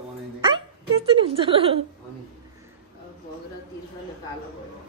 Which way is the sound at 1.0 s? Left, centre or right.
Centre.